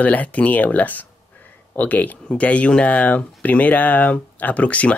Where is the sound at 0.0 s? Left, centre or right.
Left.